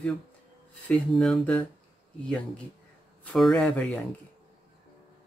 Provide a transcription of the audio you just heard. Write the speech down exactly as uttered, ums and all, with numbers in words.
Fernanda Young. Forever Young.